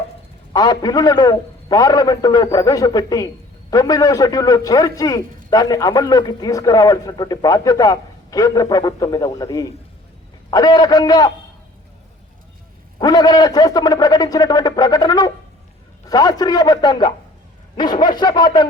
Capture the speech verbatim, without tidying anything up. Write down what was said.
ఆ బిల్లులను పార్లమెంటులో ప్రవేశపెట్టి తొమ్మిదో షెడ్యూల్లో చేర్చి దాన్ని అమల్లోకి తీసుకురావాల్సినటువంటి బాధ్యత కేంద్ర ప్రభుత్వం మీద ఉన్నది. అదే రకంగా కులగణన చేస్తామని ప్రకటించినటువంటి ప్రకటనను శాస్త్రీయబద్ధంగా, నిష్పక్షపాతంగా.